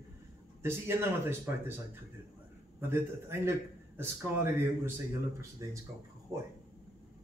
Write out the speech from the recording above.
Dis die een ding wat hy spyt is hy het gedoen, hoor. Want dit uiteindelik 'n skaduwee oor sy hele presidentskap gegooi.